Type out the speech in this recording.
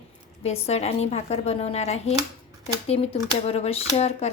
बेसन आणि भाकर बनवणार आहे, तर ते मी तुमच्याबरोबर शेअर.